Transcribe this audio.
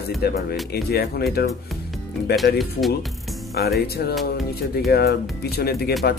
দিতে পারবেন। এই যে এখন এটার ব্যাটারি ফুল। আর এছাড়াও নিচের দিকে আর পিছনের দিকে পাচ্ছেন।